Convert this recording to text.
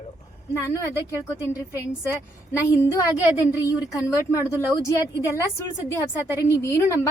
ನಾನು ಅದ ಕೇಳ್ಕೊತೇನ್ರಿ ಫ್ರೆಂಡ್ಸ್, ನಾ ಹಿಂದೂ ಆಗೇ ಅದೇನ್ರಿ. ಇವ್ರಿಗೆ ಕನ್ವರ್ಟ್ ಮಾಡೋದು, ಲವ್ ಜಿಹಾದ್, ಇದೆಲ್ಲ ಸುಳ್ಳು ಸುದ್ದಿ ಹಬ್ಸಾತಾರೆ. ನೀವೇನು ನಂಬ.